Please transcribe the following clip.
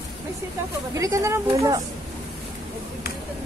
May sita ko ba? Bili ka na lang bukas.